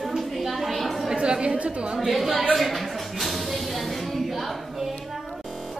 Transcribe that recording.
Esto lo habías hecho tú antes.